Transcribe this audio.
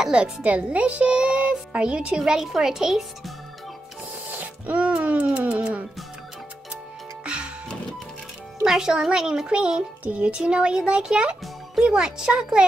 Looks delicious. Are you two ready for a taste? Mmm. Marshall and Lightning McQueen, do you two know what you'd like yet? We want chocolate.